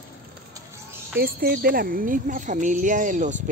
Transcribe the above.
Este es de la misma familia de los